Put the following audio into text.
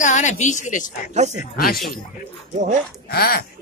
Ana 5 kilo chiqadi. Qaysi? Ha, shu. Yo'q, Ha.